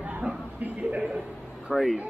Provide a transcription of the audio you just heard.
Crazy.